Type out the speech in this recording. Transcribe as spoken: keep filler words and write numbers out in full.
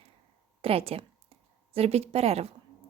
Третє. Зробіть перерву.